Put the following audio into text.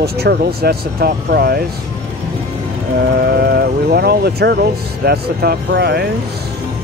Those turtles, that's the top prize. We want all the turtles, that's the top prize.